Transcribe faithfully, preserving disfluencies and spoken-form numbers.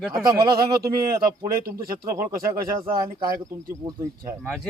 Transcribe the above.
आता मला सांगा तुम्ही, आता पुढे तुमचं क्षेत्रफळ कशा कशाचं आहे आणि काय तुमची पुढची इच्छा आहे? माझी.